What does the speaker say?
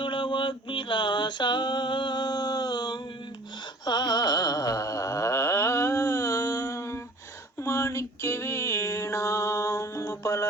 ವಾಗ್ವಿಲಾಸ ಮಾಣಿಕ್ಯವೀಣಾಂ.